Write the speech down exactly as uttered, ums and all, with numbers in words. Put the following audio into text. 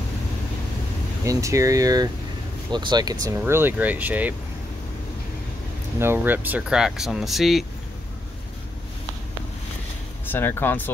Interior looks like it's in really great shape. No rips or cracks on the seat. Center console.